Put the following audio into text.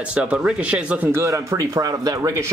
Stuff. But Ricochet's looking good. I'm pretty proud of that Ricochet.